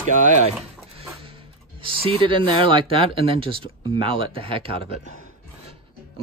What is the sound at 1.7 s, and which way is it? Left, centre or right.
Speech, centre.